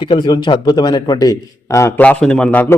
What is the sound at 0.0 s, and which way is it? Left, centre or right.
A man's voice, centre.